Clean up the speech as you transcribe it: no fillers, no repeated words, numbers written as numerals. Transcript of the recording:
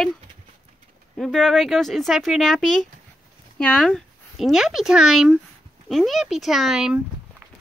You be ready to go inside for your nappy? Yeah? Nappy time. Nappy time.